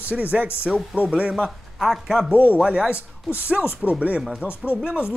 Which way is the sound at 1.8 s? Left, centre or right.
Centre.